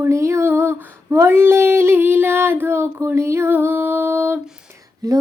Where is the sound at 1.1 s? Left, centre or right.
Right.